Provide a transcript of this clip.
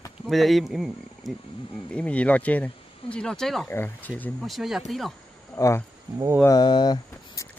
Bây giờ im im im gì lo chê này. Em gì lo chế rồi? Ờ, chê. Mua siêu nhà tí rồi. Ờ, mua.